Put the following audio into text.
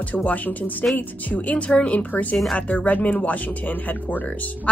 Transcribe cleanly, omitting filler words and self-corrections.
To Washington State to intern in person at their Redmond, Washington headquarters.